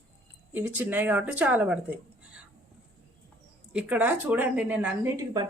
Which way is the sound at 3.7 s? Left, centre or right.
Centre.